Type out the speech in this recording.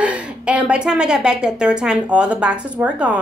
And by the time I got back that third time, all the boxes were gone.